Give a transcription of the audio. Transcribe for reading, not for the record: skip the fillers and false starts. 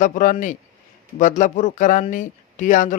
बदलापूरकरांनी ठिय्या आंदोलन.